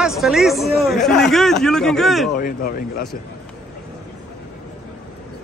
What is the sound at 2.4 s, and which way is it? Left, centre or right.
Speech, left.